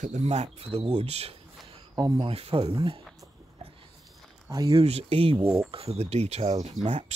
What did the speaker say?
At the map for the woods on my phone. I use eWalk for the detailed maps.